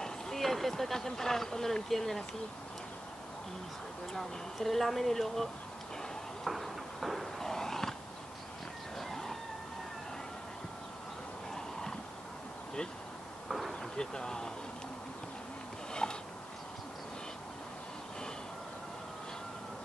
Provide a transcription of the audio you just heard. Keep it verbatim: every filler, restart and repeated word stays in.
Sí, el gesto que hacen para cuando no entienden así. Se relamen. Se relamen y luego... ¿Sí? Empieza.